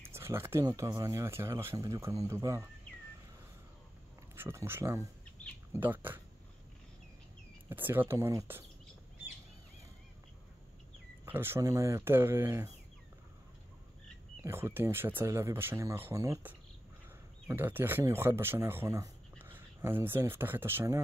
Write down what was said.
צריך להקטין אותו, אבל אני רק אראה לכם בדיוק על מה מדובר. פשוט מושלם, דק, יצירת אומנות. אחד השעונים היותר איכותיים שיצא לי להביא בשנים האחרונות. לדעתי הכי מיוחד בשנה האחרונה. אז עם זה נפתח את השנה.